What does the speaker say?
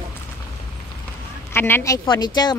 อันนั้นไอ้เฟอร์นิเจอร์